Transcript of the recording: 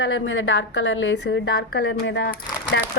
Colour మీద dark colour lace, dark colour మీద dark.